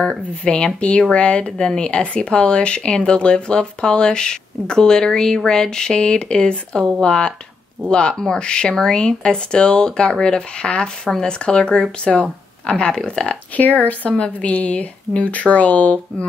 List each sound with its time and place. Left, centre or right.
0.4 s speech: left
13.6 s speech: left